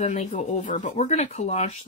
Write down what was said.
Then they go over, but we're going to collage